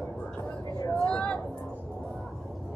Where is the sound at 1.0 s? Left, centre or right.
Centre.